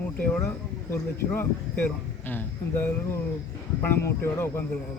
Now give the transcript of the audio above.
மூட்டையோட 1 லட்ச ரூபா தேரும். அந்த அளவுக்கு ஒரு பண மூட்டையோடு உட்காந்துருக்காரு.